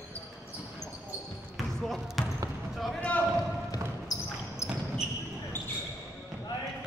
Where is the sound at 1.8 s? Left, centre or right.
Centre.